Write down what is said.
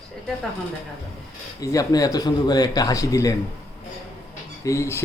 সেটা তখন দেখা যাবে। এই যে আপনি এত সুন্দর করে একটা হাসি দিলেন, এই।